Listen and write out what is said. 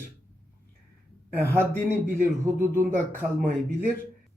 Haddini bilir, hududunda kalmayı bilir.